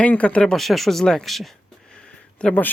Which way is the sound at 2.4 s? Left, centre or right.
Left.